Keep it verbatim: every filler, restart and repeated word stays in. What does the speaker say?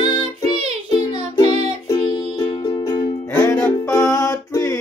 Partridge in a pear tree. And a partridge.